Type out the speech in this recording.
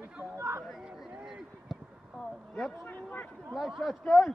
Yep. Flex, let's go.